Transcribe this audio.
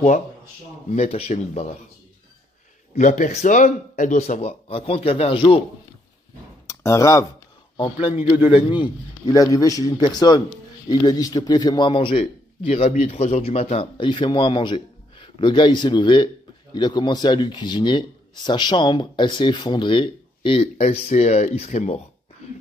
Quoi? Met Hashem Yitbarach. La personne, elle doit savoir. Raconte qu'il y avait un jour un Rav, en plein milieu de la nuit, il arrivait chez une personne, et il lui a dit, s'il te plaît, fais-moi à manger. Il dit, Rabbi, il est 3 heures du matin. Il dit, fais-moi à manger. Le gars, il s'est levé, il a commencé à lui cuisiner. Sa chambre, elle s'est effondrée et il serait mort.